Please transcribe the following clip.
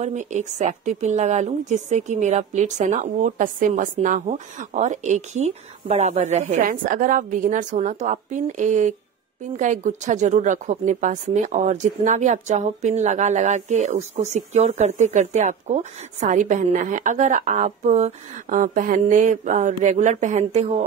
और मैं एक सेफ्टी पिन लगा लूं जिससे कि मेरा प्लीट्स है ना वो टस से मस ना हो और एक ही बराबर रहे। फ्रेंड्स, अगर आप बिगिनर्स हो ना तो आप पिन का एक गुच्छा जरूर रखो अपने पास में और जितना भी आप चाहो पिन लगा लगा के उसको सिक्योर करते करते आपको साड़ी पहनना है। अगर आप रेगुलर पहनते हो।